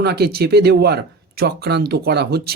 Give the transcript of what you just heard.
চেপে দেওয়ার চক্রান্ত করা হচ্ছে।